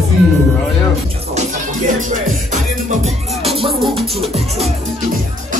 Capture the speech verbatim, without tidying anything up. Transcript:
See you. How are you?